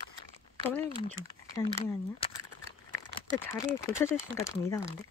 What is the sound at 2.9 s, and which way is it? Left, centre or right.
Speech, centre.